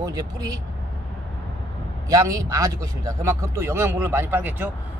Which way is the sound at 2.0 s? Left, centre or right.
Centre.